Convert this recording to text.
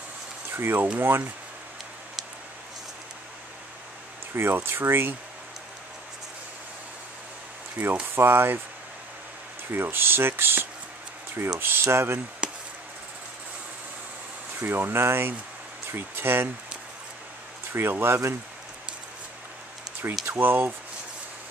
301, 303, 305, 306, 307, 309, 310, 311, 312.